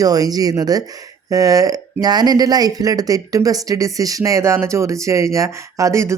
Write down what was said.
Join ചെയ്യുന്നത്. ഞാൻ എന്റെ ലൈഫിലെടുത്ത ഏറ്റവും ബെസ്റ്റ് ഡിസിഷൻ ഏതാണെന്ന് ചോദിച്ചു കഴിഞ്ഞാൽ അത് ഇത്.